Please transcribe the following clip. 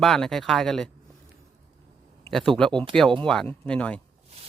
บ้านนะคล้ายๆกันเลย แต่สุกแล้วอมเปรี้ยวอมหวานหน่อยๆ